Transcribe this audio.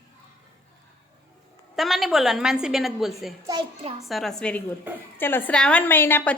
તમારે નહીં બોલવાનું, માનસીબેન જ બોલશે. ચૈત્ર. સરસ, વેરી ગુડ. ચલો, શ્રાવણ મહિના પછી.